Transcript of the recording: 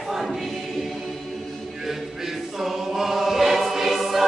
Von mir. Jetzt bist so. Jetzt bist.